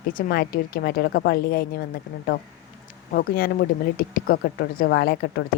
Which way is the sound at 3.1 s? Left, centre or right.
Left.